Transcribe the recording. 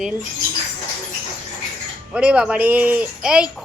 ওরে বাবা রে, এই।